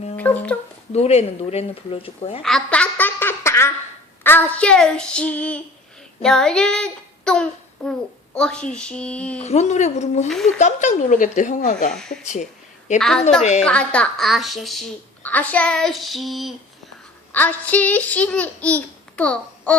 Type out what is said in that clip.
노래는 불러줄 거야? 아빠따따따 아저씨 너는 똥꾸 아저씨. 그런 노래 부르면 형도 깜짝 놀라겠다, 형아가. 그치? 예쁜 노래. 아따까다 아저씨 아저씨 아저씨는 이뻐.